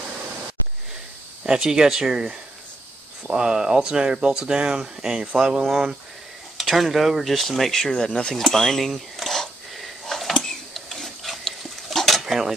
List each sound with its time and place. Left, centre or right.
1.4 s speech: centre
5.6 s speech: centre
8.4 s a sound: centre
12.2 s dishes: centre